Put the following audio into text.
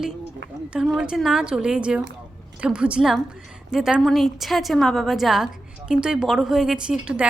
তখন বলছে না চলেই যেও। তো বুঝলাম যে তার মনে ইচ্ছা আছে মা বাবা যাক, কিন্তু ওই বড় হয়ে গেছি একটু।